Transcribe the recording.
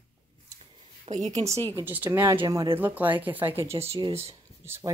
But you can see, you can just imagine what it'd look like if I could just wipe.